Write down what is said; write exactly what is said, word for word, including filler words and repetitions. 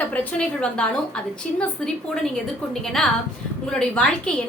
பிரச்சனைகள் வந்தாலும் அது சின்ன சிரிப்போட நீங்க எதிர்கொண்டீங்கன்னா உங்களுடைய வாழ்க்கை.